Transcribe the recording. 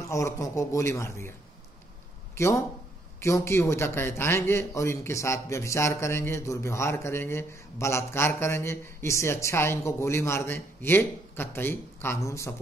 औरतों को गोली मार दिया। क्यों? क्योंकि वो डकैत आएंगे और इनके साथ व्यभिचार करेंगे, दुर्व्यवहार करेंगे, बलात्कार करेंगे, इससे अच्छा है इनको गोली मार दें। ये कतई कानून सपोर्ट।